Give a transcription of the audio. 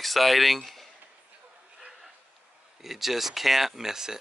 Exciting. You just can't miss it.